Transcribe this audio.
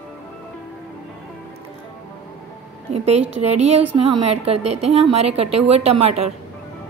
ये paste ready है, उसमें हम ऐड कर देते हैं हमारे कटे हुए टमाटर।